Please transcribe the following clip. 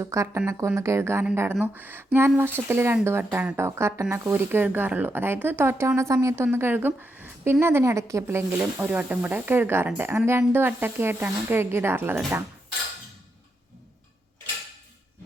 കർട്ടനൊക്കെ ഒന്ന് കഴുകാനുണ്ടായിരുന്നു. ഞാൻ വർഷത്തിൽ 2 വട്ടമാണ് കേട്ടോ കർട്ടനൊക്കെ ഊരി കഴുകാറുള്ളൂ. അതായത് തോറ്റാവുന്ന സമയത്തൊന്ന് കഴുകും, പിന്നെ അതിനിടയ്ക്ക് എപ്പോഴെങ്കിലും ഒരു വട്ടം കൂടെ കഴുകാറുണ്ട്. അങ്ങനെ 2 വട്ടമൊക്കെ ആയിട്ടാണ് കഴുകിയിടാറുള്ളത് കേട്ടോ.